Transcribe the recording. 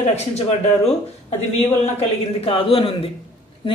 రక్షించబడ్డారు, అది మీ వలన కలిగింది కాదు అని ఉంది.